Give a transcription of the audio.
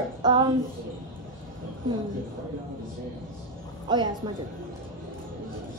Oh yeah, it's my turn.